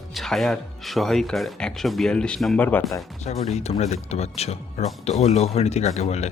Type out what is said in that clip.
ছায়ার সহায়িকার 142 নম্বর পাতায়। আশা করি তোমরা দেখতে পাচ্ছ রক্ত ও লৌহনীতি কাকে বলে।